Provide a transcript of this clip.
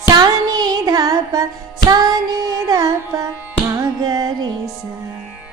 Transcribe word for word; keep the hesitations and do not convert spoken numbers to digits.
Sa ni dha pa sa ni dha pa ma ga re sa.